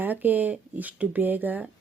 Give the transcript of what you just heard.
ಯಾಕೆ ಇಷ್ಟು ಬೇಗ?